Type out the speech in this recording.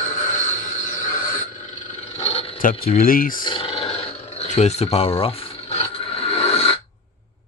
Tap to release, twist to power off.